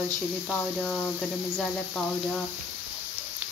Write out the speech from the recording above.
Chili powder, garam masala powder.